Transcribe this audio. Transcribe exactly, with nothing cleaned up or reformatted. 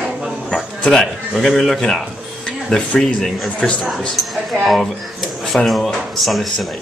Right, today we're going to be looking at the freezing of crystals of phenyl salicylate.